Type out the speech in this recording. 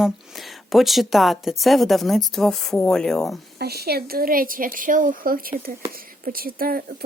Почитати. Це видавництво Фоліо. А ще, до речі, якщо ви хочете почитати.